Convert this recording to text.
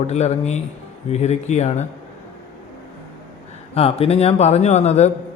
ബോട്ടിലിറങ്ങി വിഹരിക്കുകയാണ്. പിന്നെ ഞാൻ പറഞ്ഞു വന്നത്,